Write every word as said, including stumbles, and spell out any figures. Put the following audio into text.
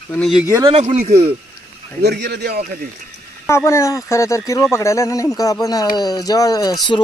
पण हे गेलं ना कुणी क- वर गेलं देवा कधी. आपण आहे ना खरं तर किरवा पकडायला ना नेमकं आपण अं, जेव्हा सुरू.